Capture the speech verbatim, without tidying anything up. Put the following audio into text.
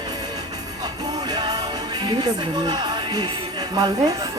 Little Mermaid, please. Malesa.